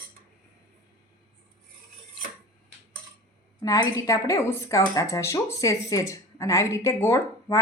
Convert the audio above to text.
અને આવી રીતે આપણે ઉસકાવતા જઈશું સેજ સેજ, અને આવી રીતે ગોળ.